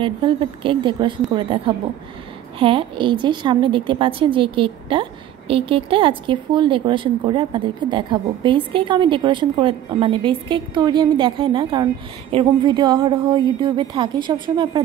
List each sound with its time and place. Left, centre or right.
0.0 s a woman's voice: centre